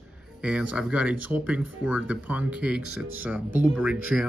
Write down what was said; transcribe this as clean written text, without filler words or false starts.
And I've got a topping for the pancakes. It's blueberry jam.